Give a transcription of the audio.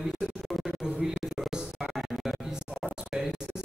research project was really the first time that these art spaces